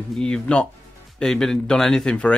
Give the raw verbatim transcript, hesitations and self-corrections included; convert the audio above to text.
You've not been done anything for